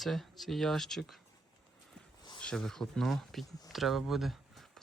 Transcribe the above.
Цей ящик. Ще вихлопну треба буде.